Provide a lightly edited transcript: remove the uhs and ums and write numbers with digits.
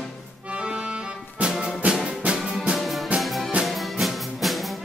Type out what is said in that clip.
(no speech)